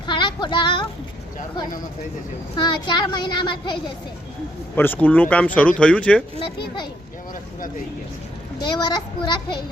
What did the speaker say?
ખાડા ખોડા. હા, 4 મહિનામાં થઈ જશે. પણ સ્કૂલનું કામ શરૂ થયું છે? નથી થયું. 2 વર્ષ પૂરા થઈ.